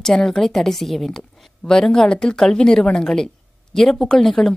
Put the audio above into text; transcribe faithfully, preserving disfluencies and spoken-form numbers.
சேனல்களை தடை செய்ய வேண்டும். வருங்காலத்தில் கல்வி நிறுவனங்களில் இறப்புகள் நிகழும்.